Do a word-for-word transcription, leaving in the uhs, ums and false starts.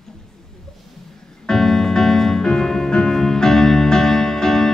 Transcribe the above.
(no speech)